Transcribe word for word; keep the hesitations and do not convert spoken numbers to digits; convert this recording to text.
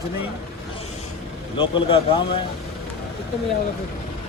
नहीं, लोकल का काम है। कितने में आओगे फिर?